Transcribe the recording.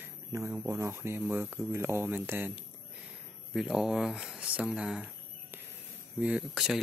ហ្នឹងហើយបងប្អូនអរគ្នាមើលគឺវាល្អមែនតើវាល្អសឹងថាវាខ្ចី។